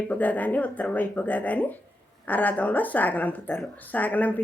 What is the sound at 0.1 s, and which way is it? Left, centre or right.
Speech, centre.